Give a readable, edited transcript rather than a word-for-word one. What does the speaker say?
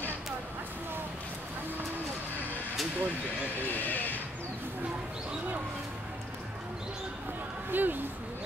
好乾淨啊，佢。